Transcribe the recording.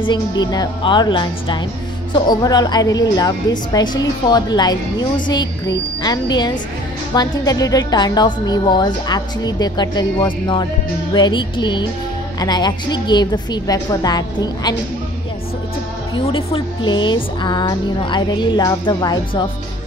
Dinner or lunchtime. So overall, I really love this, especially for the live music, great ambience. One thing that little turned off me was actually the cutlery was not very clean, and I actually gave the feedback for that thing. And yes, so it's a beautiful place, and I really love the vibes of